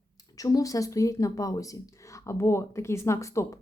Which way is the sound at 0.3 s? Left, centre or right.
Left.